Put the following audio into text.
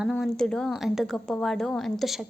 జ్ఞానవంతుడో, ఎంత గొప్పవాడో, ఎంత శక్తి.